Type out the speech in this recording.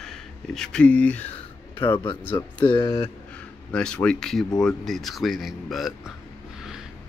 HP, power buttons up there. Nice white keyboard, needs cleaning, but.